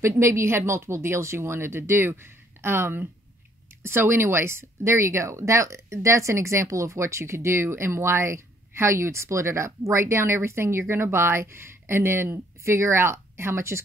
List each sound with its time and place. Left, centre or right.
0.0 s speech: right